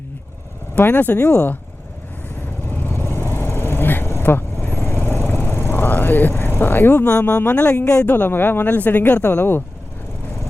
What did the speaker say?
Finance ನೀವು ಇವು ಮನೇಲಾಗ ಹಿಂಗೆ ಇದ್ದವಲ್ಲ ಮಗ, ಮನೇಲಿ ಸೈಡ್ ಹಿಂಗೆ ಇರ್ತಾವಲ್ಲ ಅವು.